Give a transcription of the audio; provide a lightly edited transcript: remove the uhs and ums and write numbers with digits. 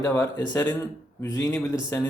Var. Eserin müziğini bilirseniz.